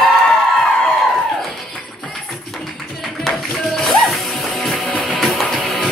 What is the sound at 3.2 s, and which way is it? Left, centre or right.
Music, centre.